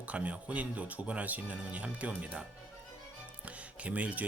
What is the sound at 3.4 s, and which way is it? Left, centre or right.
Speech, right.